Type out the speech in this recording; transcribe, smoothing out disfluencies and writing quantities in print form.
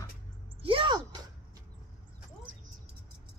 Yo!